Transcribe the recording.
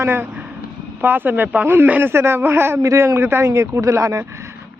பாசம் வைப்பாங்க. மனுஷனை விட மிருகங்களுக்கு தான் இங்கே கூடுதலான.